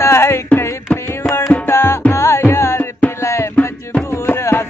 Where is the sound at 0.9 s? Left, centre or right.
Left.